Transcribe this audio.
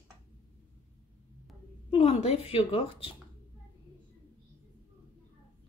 وغنضيف يوغورت.